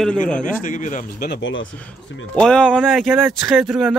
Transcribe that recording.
Berilaveradi. 25 taga beramiz. Mana bolasi sement. Oyog'ini akalar chiqay turganda.